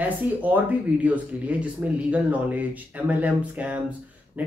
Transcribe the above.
ऐसी और भी वीडियोस के लिए जिसमें legal knowledge, MLM scams,